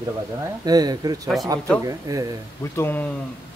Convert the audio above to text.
들어가잖아요. 예, 예, 그렇죠. 80m? 앞쪽에. 예, 예. 물동.